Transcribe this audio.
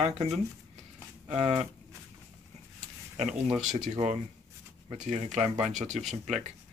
Aan kunt doen. En onder zit hij gewoon met hier een klein bandje dat hij op zijn plek.